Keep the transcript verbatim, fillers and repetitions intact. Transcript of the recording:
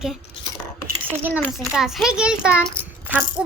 이렇게 세 개 남았으니까 세 개 일단 다 꼽.